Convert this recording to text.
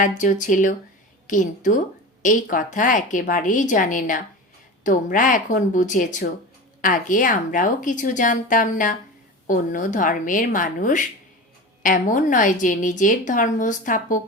রাজ্য ছিল, কিন্তু এই কথা একেবারেই জানে না। তোমরা এখন বুঝেছ, আগে আমরাও কিছু জানতাম না। অন্য ধর্মের মানুষ এমন নয় যে নিজের ধর্ম স্থাপক।